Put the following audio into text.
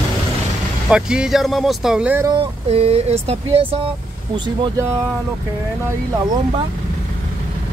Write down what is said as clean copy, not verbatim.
Aquí ya armamos tablero, esta pieza, pusimos ya lo que ven ahí, la bomba.